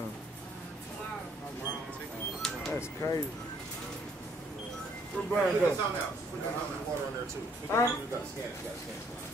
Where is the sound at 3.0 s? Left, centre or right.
Left.